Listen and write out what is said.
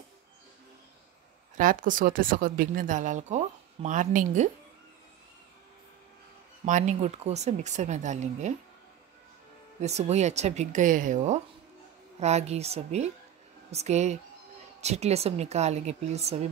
रात को सोते वक्त भिगने डाला को मॉर्निंग उठ को उसे मिक्सर में डालेंगे। ये सुबह ही अच्छा भीग गए हैं वो रागी सभी, उसके छिटले सब निकालेंगे, पील सभी।